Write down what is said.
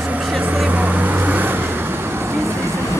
Щоб щасливо. Здійснився.